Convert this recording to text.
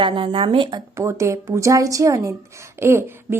નામે પોતે પૂજાય છે અને એ.